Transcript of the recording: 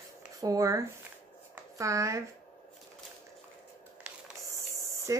4, 5, 6.